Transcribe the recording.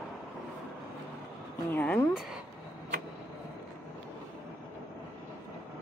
And